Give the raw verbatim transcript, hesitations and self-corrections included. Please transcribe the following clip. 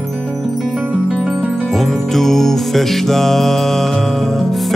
Und du verschlafener.